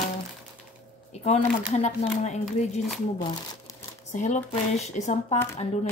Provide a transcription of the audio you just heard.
Ikaw na maghanap ng mga ingredients mo ba? Sa HelloFresh, isang pack, andun na.